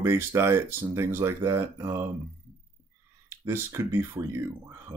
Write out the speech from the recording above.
Based diets and things like that, this could be for you.